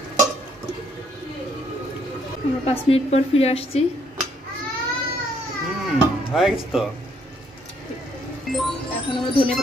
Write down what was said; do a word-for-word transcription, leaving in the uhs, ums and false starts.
আমরা পাঁচ মিনিট পর ফিরে আসছি। হুম, হয়ে গেছে তো। এখন আমরা ধনে।